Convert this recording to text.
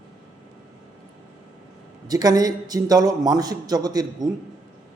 যেখানে চিন্তা হলো মানসিক জগতের গুণ।